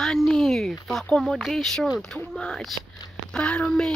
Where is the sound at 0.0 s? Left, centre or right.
Centre.